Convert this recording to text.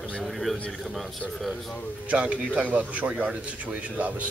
I mean, we really need to come out and start fast. John, can you talk about short yardage situations? Obviously.